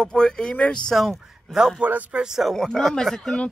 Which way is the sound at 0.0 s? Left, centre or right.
Centre.